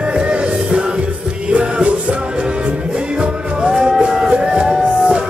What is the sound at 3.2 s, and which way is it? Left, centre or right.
Music, right.